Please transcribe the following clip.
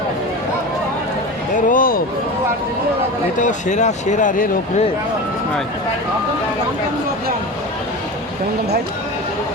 এ rope, এটাও সেরা সেরা রে রোপ রে। কেমন দাম ভাই?